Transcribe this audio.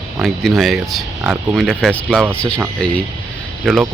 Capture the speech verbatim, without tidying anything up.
অনেক দিন হয়ে গেছে। আর কুমিল্লা প্রেস ক্লাব আছে, এই এটা হলো।